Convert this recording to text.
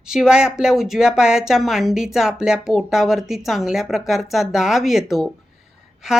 शिवाय आपल्या उजव्या पायाच्या मांडीचा आपल्या पोटावरती चांगल्या प्रकारचा दाब येतो. हा.